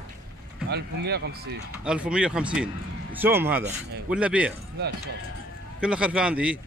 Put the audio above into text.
1150. 1150 سوم هذا. أيوة. ولا بيع؟ لا سوم. كله خرفان ذي.